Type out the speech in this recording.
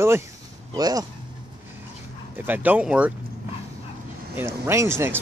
Really? Well, if I don't work and it rains next